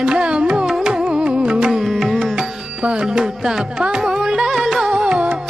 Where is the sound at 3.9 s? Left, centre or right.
Right.